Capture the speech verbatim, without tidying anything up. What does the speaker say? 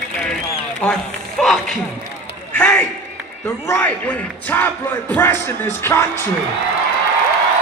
I fucking hate the right-wing tabloid press in this country.